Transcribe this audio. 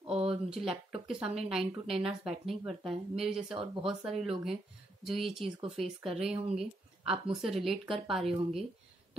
और मुझे लैपटॉप के सामने 9 to 10 hours बैठना ही पड़ता है। मेरे जैसे और बहुत सारे लोग हैं जो ये चीज़ को फेस कर रहे होंगे, आप मुझसे रिलेट कर पा रहे होंगे। तो।